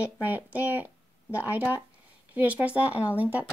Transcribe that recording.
Right up there, the I dot. If you just press that, and I'll link that.